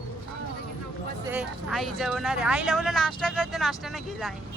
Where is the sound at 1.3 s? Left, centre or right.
Centre.